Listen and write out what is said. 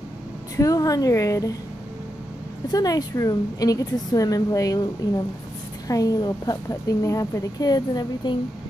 200. It's a nice room, and you get to swim and play, you know, this tiny little putt-putt thing they have for the kids and everything.